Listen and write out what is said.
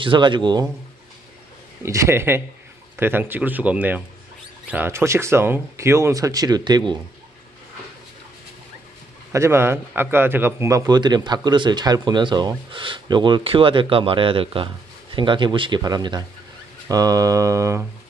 씻어가지고 이제 더 이상 찍을 수가 없네요. 자, 초식성 귀여운 설치류 대구. 하지만 아까 제가 금방 보여드린 밥그릇을 잘 보면서 요걸 키워야 될까 말아야 될까 생각해 보시기 바랍니다.